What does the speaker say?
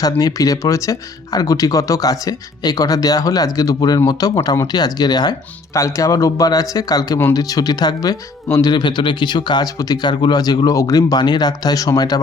নিয়ে ফিরে পড়েছে, আর গুটি কতক আছে। এই কটা দেয়া হলে আজকে দুপুরের মতো মোটামুটি আজকে রেহাই। কালকে আবার রোববার আছে, কালকে মন্দির ছুটি থাকবে। মন্দিরের ভেতরে কিছু কাজ প্রতিকারগুলো যেগুলো অগ্রিম বানিয়ে রাখতে হয়, সময়টা।